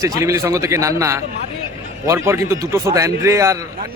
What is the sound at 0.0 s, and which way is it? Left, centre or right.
Speech, centre.